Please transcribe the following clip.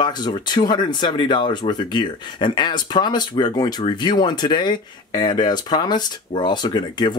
Box is over $270 worth of gear. And as promised, we are going to review one today. And as promised, we're also going to give